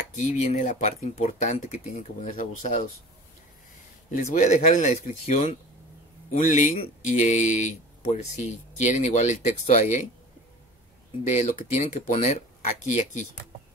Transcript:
Aquí viene la parte importante que tienen que ponerse abusados. Les voy a dejar en la descripción un link y por si quieren igual el texto ahí, de lo que tienen que poner aquí y aquí.